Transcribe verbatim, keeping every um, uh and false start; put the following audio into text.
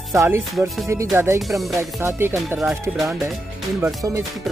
चालीस वर्षों से भी ज़्यादा की परंपरा के साथ एक अंतर्राष्ट्रीय ब्रांड है। इन वर्षों में इसकी।